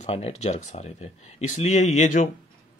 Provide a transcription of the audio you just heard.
Infinite jerks आ रहे थे। इसलिए ये जो